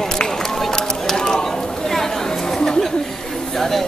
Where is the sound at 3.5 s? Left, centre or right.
Centre.